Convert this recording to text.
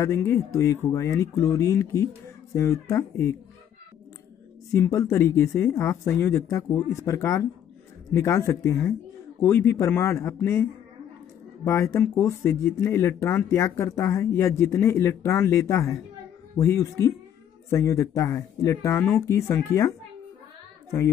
देंगे तो 1 होगा, यानी क्लोरीन की संयोजकता 1। सिंपल तरीके से आप संयोजकता को इस प्रकार निकाल सकते हैं। कोई भी परमाणु अपने बाह्यतम कोश से जितने इलेक्ट्रॉन त्याग करता है या जितने इलेक्ट्रॉन लेता है वही उसकी संयोजकता है। इलेक्ट्रॉनों की संख्या।